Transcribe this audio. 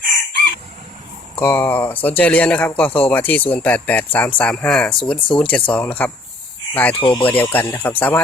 ก็สนใจเรียนนะครับ ก็โทรมาที่ 0883350072 นะครับ ไลน์โทรเบอร์เดียวกันนะครับ สามารถ